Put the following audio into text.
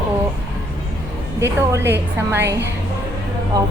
Po. Dito uli sa may